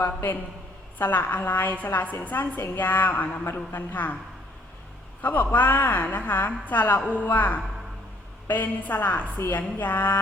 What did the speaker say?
เป็นสระอะไรสระเสียงสั้นเสียงยาวเรามาดูกันค่ะ เขาบอกว่านะคะสระอัว เป็นสระเสียงยา